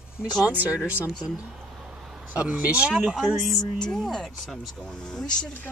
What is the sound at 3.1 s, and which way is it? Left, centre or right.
Speech, centre.